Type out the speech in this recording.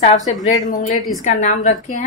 हिसाब से ब्रेड मुंगलेट इसका नाम रखे हैं।